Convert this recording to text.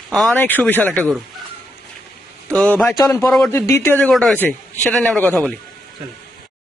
অনেক সুবিশাল একটা গরু। তো ভাই চলেন পরবর্তী দ্বিতীয় যে গরুটা রয়েছে সেটা নিয়ে আমরা কথা বলি। চলেন।